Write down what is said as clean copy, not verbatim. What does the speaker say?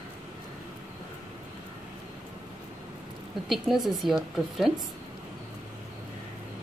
The thickness is your preference.